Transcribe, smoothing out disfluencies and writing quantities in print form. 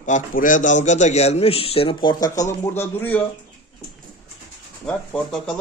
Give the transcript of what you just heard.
Bak buraya dalga da gelmiş. Senin portakalın burada duruyor. Bak portakalın.